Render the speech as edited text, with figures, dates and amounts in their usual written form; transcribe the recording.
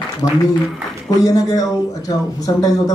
Mummy कोई ये ना कहे ओ अच्छा, समटाइम्स होता।